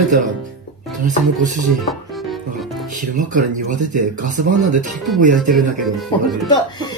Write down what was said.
たら、隣さんのご主人、なんか昼間から庭出てガスバーナーでタンポポ焼いてるんだけどって言われる。本当。